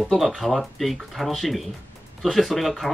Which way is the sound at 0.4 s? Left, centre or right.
Centre.